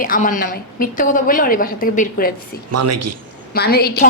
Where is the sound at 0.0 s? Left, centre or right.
Centre.